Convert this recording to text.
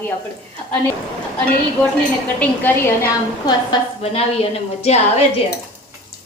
આપણે. અને એ ગોઠલીને કટિંગ કરી અને આ મુખવાસ બનાવી અને મજા આવે છે.